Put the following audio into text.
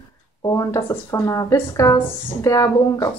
Und das ist von einer Whiskas-Werbung, auch